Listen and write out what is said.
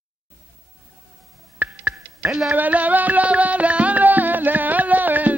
Ele, ele, ele, ele, ele, ele, ele.